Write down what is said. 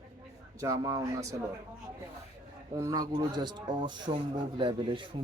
জামা, ওড়না, সালোয়ার। ওড়নাগুলো জাস্ট অসম্ভব লেভেলের।